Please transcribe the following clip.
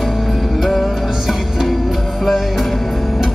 Learn to see through flame.